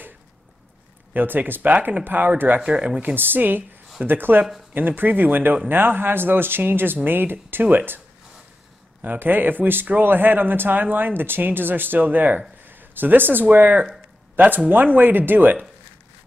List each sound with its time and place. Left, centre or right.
1.1 s speech: right
2.6 s speech: right
3.2 s speech: right
9.0 s speech: right